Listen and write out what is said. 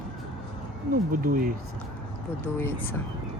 Ну, будується. Будується.